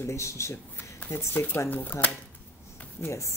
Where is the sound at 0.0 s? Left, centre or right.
Left.